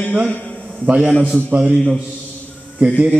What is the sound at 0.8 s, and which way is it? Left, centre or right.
Speech, centre.